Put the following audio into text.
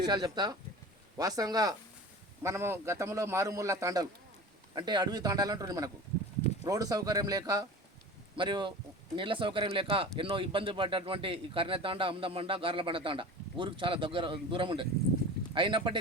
విషయాలు చెప్తా. వాస్తవంగా మనము గతంలో మారుమూల తాండాలు అంటే అడవి తాండాలు అంటుంది. మనకు రోడ్డు సౌకర్యం లేక మరియు నీళ్ళ సౌకర్యం లేక ఎన్నో ఇబ్బంది పడ్డటువంటి ఈ కర్ణ తాండా, అమదమండ, గార్లబండ తాండా ఊరికి చాలా దగ్గర దూరం ఉండే. అయినప్పటికీ.